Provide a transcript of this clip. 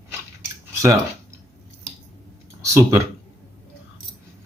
Все. Супер.